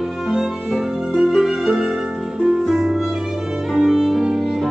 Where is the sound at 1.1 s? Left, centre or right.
Centre.